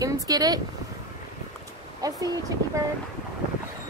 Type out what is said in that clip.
Chickens get it. I see you, Chicky Bird.